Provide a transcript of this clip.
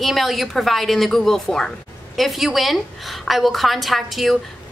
Email you provide in the Google form. If you win, I will contact you.